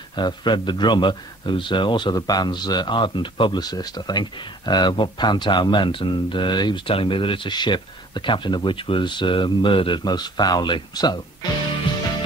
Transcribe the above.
Fred the drummer, who's also the band's ardent publicist, I think, what Pantow meant, and he was telling me that it's a ship, the captain of which was murdered most foully. So.